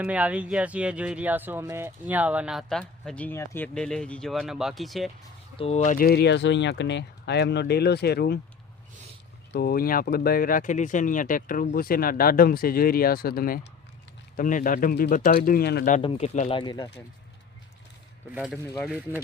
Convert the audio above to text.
અમે આવી ગયા છીએ, જોઈ રહ્યા છો. અમે અહીંયા આવવાના હતા, હજી અહીંયાથી એક ડેલે હજી જવાના બાકી છે. તો આ જોઈ રહ્યા છો અહીંયા કને આ એમનો ડેલો છે, રૂમ. તો અહીંયા આપણે બાઇક રાખેલી છે ને અહીંયા ટ્રેક્ટર ઊભું છે ને આ દાડમ છે, જોઈ રહ્યા છો તમે. તમને દાડમ બી બતાવી દઉં, અહીંયાના દાડમ કેટલા લાગેલા છે. તો દાડમની વાડી તમે.